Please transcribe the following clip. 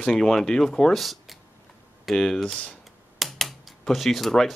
First thing you want to do, of course, is push these to the right.